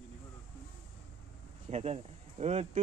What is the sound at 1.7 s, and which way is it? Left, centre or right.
Speech, right.